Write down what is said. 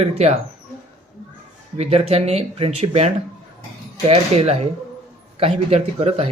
रित्या विद्यार्थ्यांनी friendship band तयार केलेला आहे. काही विद्यार्थी करत आहेत.